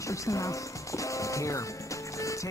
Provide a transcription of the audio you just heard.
It's enough. Here.